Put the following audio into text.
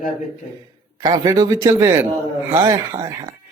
কার্পেটও বিচলবেন? হায় হায় হায়।